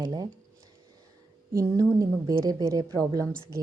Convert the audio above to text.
ಇನ್ನೂ ನಿಮಗೆ ಬೇರೆ ಬೇರೆ ಪ್ರಾಬ್ಲಮ್ಸ್ಗೆ.